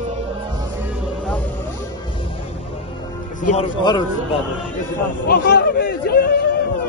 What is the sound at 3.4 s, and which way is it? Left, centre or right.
Speech, centre.